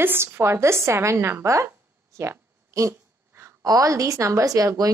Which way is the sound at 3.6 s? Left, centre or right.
Right.